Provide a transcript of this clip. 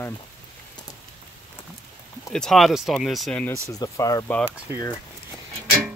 It's hottest on this end. This is the firebox here.